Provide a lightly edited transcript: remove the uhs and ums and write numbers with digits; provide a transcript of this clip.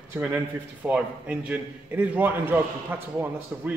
to an N55 engine. It is right-hand drive compatible, and that's the reason.